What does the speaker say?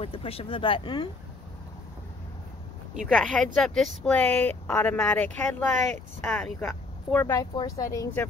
With the push of the button. You've got heads-up display, automatic headlights, you've got 4x4 settings.